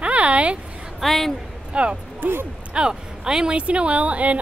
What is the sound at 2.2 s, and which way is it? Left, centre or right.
Speech, right.